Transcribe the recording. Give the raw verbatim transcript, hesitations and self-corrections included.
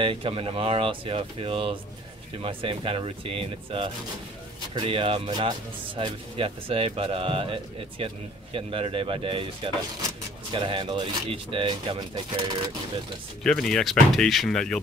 Come in tomorrow, see how it feels, do my same kind of routine. It's uh, pretty uh, monotonous, I have to say, but uh, it, it's getting getting better day by day. You just gotta just gotta handle it each day and come and take care of your, your business. Do you have any expectation that you'll